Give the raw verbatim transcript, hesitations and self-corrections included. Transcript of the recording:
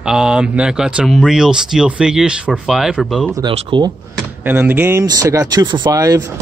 Um, then I got some real steel figures for five for both. That was cool. And then the games, I got two for five.